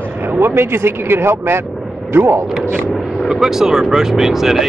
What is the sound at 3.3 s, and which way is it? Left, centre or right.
Speech, centre.